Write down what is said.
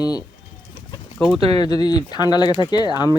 কবুতরের যদি ঠান্ডা লেগে থাকে আমি।